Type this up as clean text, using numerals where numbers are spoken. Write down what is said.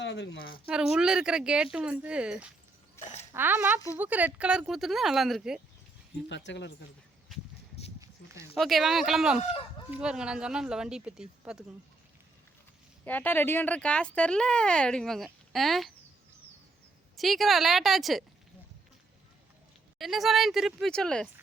வந்துருக்குமா? வேறு உள்ளே இருக்கிற கேட்டும் வந்து, ஆமாம், பூவுக்கு ரெட் கலர் கொடுத்துருந்தா நல்லா இருந்திருக்கு. இது பச்சை கலர் இருக்கிறது. ஓகே, வாங்க கிளம்பலாம். இங்க பாருங்க, நான் சொன்னேன்ல வண்டியை பற்றி, பார்த்துக்கோங்க. கேட்டால் ரெடி பண்ணுற காசு தரல அப்படிம்பாங்க. ஆ, சீக்கிரம், லேட்டாச்சு. என்ன சொன்னேன்னு திருப்பி சொல்லு.